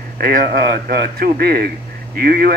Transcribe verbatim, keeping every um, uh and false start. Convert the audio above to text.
Uh, uh, uh, too big. U U.